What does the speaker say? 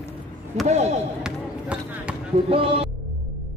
Tibon. Tibon.